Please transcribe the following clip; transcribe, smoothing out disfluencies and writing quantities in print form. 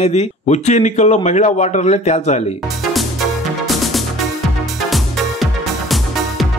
అనేది వచ్చే ఎన్నికల్లో మహిళా ఓటర్లే తేల్చాలి.